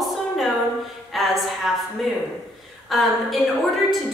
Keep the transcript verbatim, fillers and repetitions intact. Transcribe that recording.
Also known as half moon. Um, in order to